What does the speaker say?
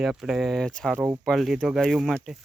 આપણે છારો ઉપાડ લીધો ગાયો માટે.